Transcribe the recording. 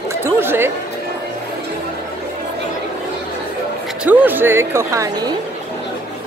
Którzy, kochani,